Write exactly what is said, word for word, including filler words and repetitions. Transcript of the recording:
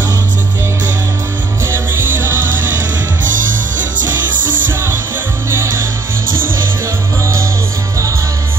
That they get carried on, and it takes a stronger man to weigh the pros and cons.